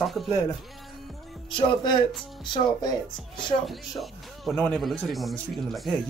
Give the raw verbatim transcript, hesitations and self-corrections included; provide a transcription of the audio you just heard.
Soccer player, like, sure fits, sure fits, sure, sure. But no one ever looks at anyone on the street and they're like, hey,